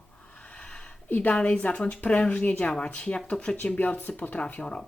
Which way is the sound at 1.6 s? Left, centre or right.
Left.